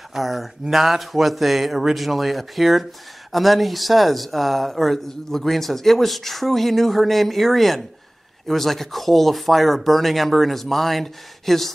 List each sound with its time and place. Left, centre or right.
0.1 s speech: centre